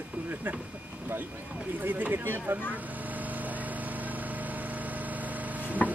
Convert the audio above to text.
Bai. Y dice que tiene familia.